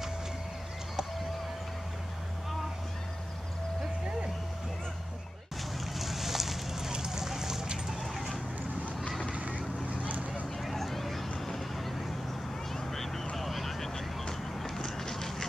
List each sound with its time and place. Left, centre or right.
5.9 s a sound: centre
8.0 s chicken: centre
9.5 s vehicle: left
10.0 s vehicle: right
10.6 s a sound: centre
11.3 s vehicle: centre
14.9 s duck: centre